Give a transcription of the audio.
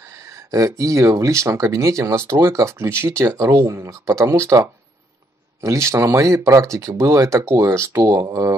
И в личном кабинете в настройках включите роуминг, потому что лично на моей практике было такое, что